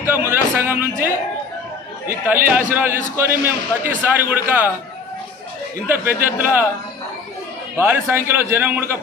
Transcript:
ముద్రా సంఘం నుంచి ఈ తల్లి ఆశీర్వాదాలు తీసుకొని మేము ప్రతిసారి కూడా ఇంత పెద్ద ఎత్తున భారీ సంఖ్యలో జనం కూడా.